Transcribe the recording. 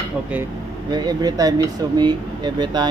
Okay. Every time he saw me, every time.